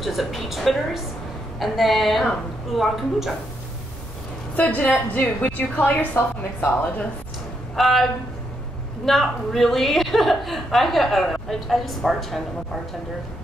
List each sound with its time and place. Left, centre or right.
0.0 s a woman's voice: centre
4.6 s a woman's voice: left
7.7 s a woman's voice: centre